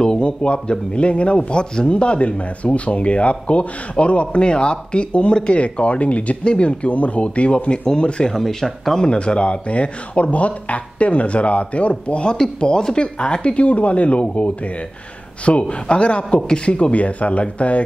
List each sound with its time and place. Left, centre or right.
0.0 s speech: left
8.3 s speech: centre
8.9 s speech: left